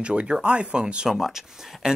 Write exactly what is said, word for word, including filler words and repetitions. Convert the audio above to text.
Enjoyed your iPhone so much. And